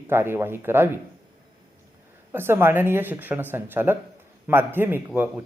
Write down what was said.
कार्यवाही करावी, असं माननीय शिक्षण संचालक, माध्यमिक व उच्च.